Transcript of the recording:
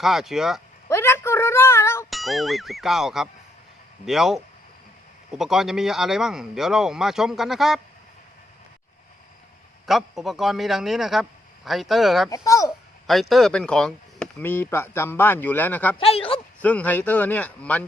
ฆ่าเชื้อ ไวรัสโคโรนาแล้ว โควิด -19 ครับ เดี๋ยวอุปกรณ์จะมีอะไรบ้าง เดี๋ยวเรามาชมกันนะครับ ครับอุปกรณ์มีดังนี้นะครับไฮเตอร์ครับ ไฮเตอร์ ไฮเตอร์เป็นของมีประจำบ้านอยู่แล้วนะครับ ใช่ครับ ซึ่งไฮเตอร์เนี่ยมัน